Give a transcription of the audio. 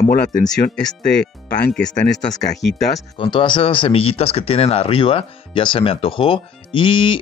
Llamó la atención este pan que está en estas cajitas con todas esas semillitas que tienen arriba, ya se me antojó. Y